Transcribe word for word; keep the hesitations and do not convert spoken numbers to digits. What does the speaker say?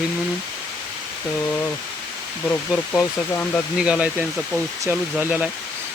होईल म्हणून. तर बरोबर पावसाचा अंदाज निघाला आहे त्यांचा, पाऊस चालूच झालेला आहे.